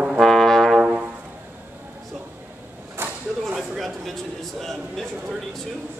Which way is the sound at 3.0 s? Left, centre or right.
Right.